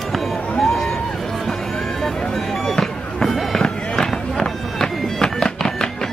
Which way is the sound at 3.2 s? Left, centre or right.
Centre.